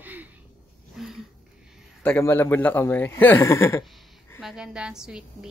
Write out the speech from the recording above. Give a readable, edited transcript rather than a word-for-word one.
Taga Malabon lang kami. Maganda ang sweet.